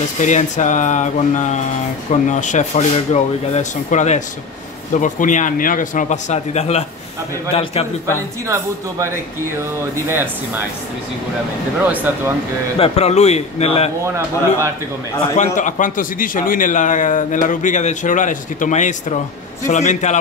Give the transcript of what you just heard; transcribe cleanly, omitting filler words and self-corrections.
L'esperienza con chef Oliver Grovig adesso, ancora adesso, dopo alcuni anni, no, che sono passati dal Capri. Valentino ha avuto parecchi diversi maestri sicuramente, però è stato anche Beh, però lui una buona parte come A quanto si dice, lui nella rubrica del cellulare c'è scritto maestro solamente alla